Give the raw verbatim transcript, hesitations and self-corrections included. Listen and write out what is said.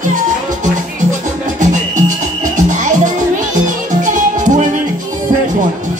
twenty seconds.